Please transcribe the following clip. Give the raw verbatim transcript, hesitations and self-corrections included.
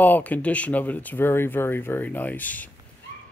Condition of it, it's very, very, very nice.